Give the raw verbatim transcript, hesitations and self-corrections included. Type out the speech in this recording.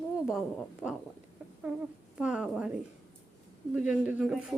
ও বাবা বাবা বাবা রে, দুজন দুজনকে।